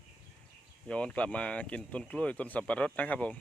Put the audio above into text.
ย้อนกลับมากินต้นกล้วยต้นสับปะรดนะครับผม